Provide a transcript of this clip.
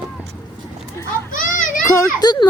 Korktun mu?